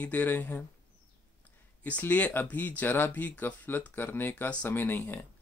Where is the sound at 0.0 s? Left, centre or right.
Left.